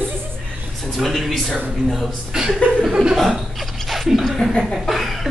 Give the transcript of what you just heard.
Since when did we start whipping the host? Huh?